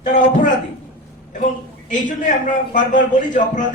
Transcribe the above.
যারা অপরাধী। এবং এই জন্যই আমরা বারবার বলি যে অপরাধী।